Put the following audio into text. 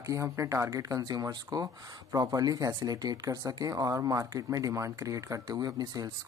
कि हम अपने टारगेट कंज्यूमर्स को प्रॉपरली फैसिलिटेट कर सकें और मार्केट में डिमांड क्रिएट करते हुए अपनी सेल्स।